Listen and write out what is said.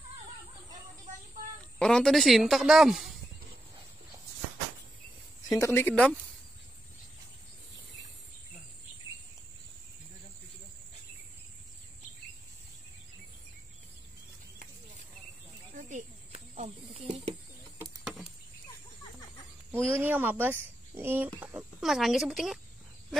Orang tadi sintak, Dam. Sintak dikit, Dam. Nanti, Om, di sini. Puyuh nih Om Abbas. Ini Mas Anggi sebutingnya.